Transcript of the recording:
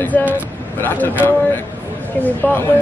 But I took out Jimmy Butler.